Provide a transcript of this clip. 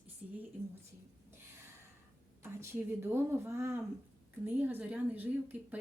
Із цією емоцією. А чи відома вам книга Зоряни Живки?